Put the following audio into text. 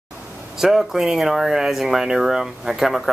So, cleaning and organizing my new room, I come across